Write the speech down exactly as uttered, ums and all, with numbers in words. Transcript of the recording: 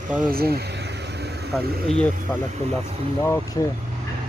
بعد از این قلعه فلک الافلاک.